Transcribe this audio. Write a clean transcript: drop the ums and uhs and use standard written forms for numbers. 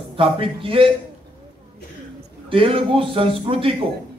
स्थापित किए। तेलुगु संस्कृति को।